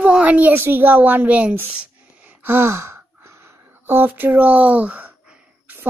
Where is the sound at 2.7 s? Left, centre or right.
Right.